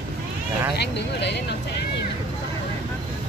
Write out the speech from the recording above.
Dạ. Anh đứng ở đấy nên nó sẽ nhìn nó không rõ.